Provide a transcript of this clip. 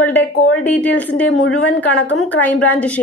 Call ഡീറ്റെയിൽസിന്റെ മുഴുവൻ കണക്കും crime branch.